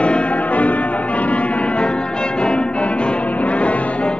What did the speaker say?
(no speech)